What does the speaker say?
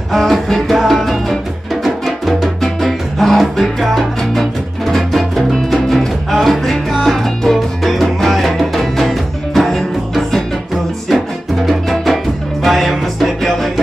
Африка, Африка, Африка, ух ты моя, твои волосы как прутья, твои мысли белыми.